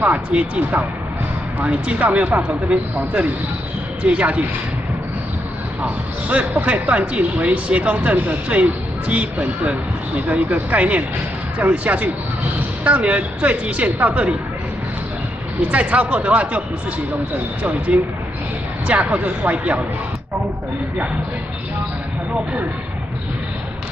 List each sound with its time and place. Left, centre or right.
0.0 s speech: right
4.0 s speech: right
5.8 s speech: right
15.7 s speech: right
17.6 s speech: right